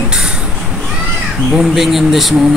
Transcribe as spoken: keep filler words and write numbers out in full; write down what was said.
Booming in this moment.